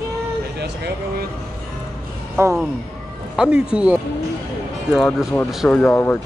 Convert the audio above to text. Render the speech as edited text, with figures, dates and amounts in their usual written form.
Anything else I can help you with? I need to. Yeah, I just wanted to show you all right.